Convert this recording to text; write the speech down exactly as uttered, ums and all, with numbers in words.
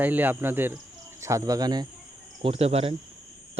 চাইলে আপনাদের ছাদ বাগানে করতে পারেন।